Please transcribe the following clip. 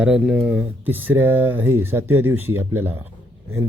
कारण तिसऱ्या हे सातव्या दिवशी आपल्याला.